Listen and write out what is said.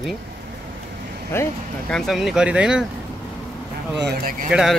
है, कामसाम पनि गरिँदैन। अब केटाहरू।